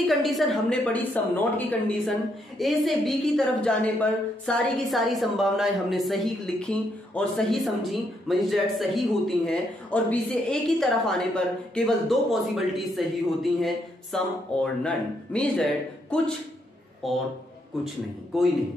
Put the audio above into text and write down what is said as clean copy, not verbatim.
Condition हमने पढ़ी सम not की कंडीशन। ए से बी की तरफ जाने पर सारी की सारी संभावनाएं हमने सही लिखी और सही समझी, मींस that सही होती हैं, और बी से ए की तरफ आने पर केवल दो पॉसिबिलिटीज सही होती हैं, सम और none, means that कुछ और कुछ नहीं, कोई नहीं।